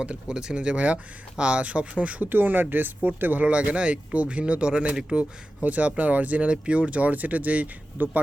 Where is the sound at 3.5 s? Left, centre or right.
Right.